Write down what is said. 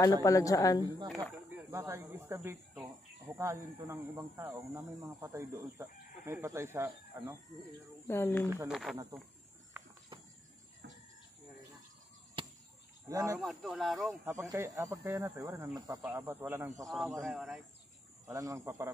Ano pala dyan? Baka i-excavate to, hukayin to ng ibang tao na may mga patay doon sa, may patay sa ano, Lalim. Sa lupa na to. Yan Larong adto, larong. Apag kaya natin, wala nang nagpapaabat, wala nang nagpaparamdam. Waray, waray. Wala nang nagpaparamdam.